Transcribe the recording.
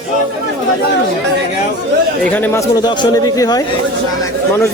এখানে মাছ মূলত অকশনে বিক্রি হয়। মানুষ।